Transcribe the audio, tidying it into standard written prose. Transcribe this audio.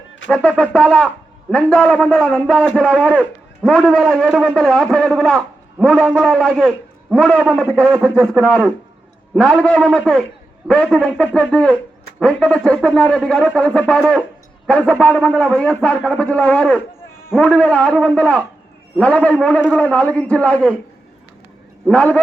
పెద్ద కొట్టాల, నంద్యాల మండల, నంద్యాల జిల్లా వారు 3750 అడుగుల 3 అంగుళాలు లాగి మూడవ బహుమతి కైవసం చేసుకున్నారు. నాలుగవ బహుమతి బేతి వెంకటరెడ్డి వెంకట చైతన్యారెడ్డి గారు, కలసపాడు మండల, వైఎస్ఆర్ కడప జిల్లా వారు 3643 అడుగుల 4 ఇంచులు లాగి నాలుగో.